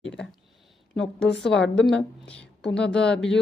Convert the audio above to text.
Noktası var değil mi? Buna da biliyorsunuz.